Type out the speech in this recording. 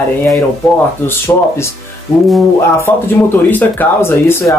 Em aeroportos, shoppings. A falta de motorista causa isso, é